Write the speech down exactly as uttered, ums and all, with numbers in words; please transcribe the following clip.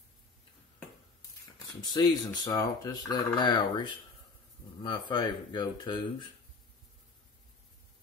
Some seasoned salt. This is that Lawry's, one of my favorite go-tos.